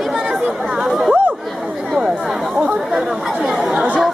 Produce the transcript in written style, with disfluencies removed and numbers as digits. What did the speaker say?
Hol az? Ott. A.